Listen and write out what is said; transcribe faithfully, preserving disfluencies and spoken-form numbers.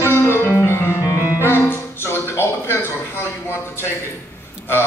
So it all depends on how you want to take it. Uh,